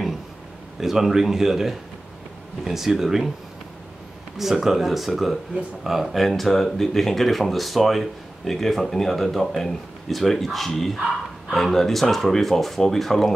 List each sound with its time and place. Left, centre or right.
0.7 s speech: centre
4.4 s speech: centre